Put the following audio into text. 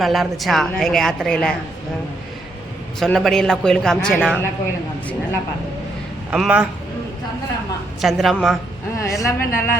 நல்லா இருந்துச்சா எங்கள் யாத்திரையில்? சொன்னபடி எல்லா கோயிலும் காமிச்சேனா? எல்லா கோயிலும் காமிச்சு நல்லா பார்த்தேன். அம்மா. சந்திரம்மா. சந்திரம்மா. எல்லாமே நல்லா.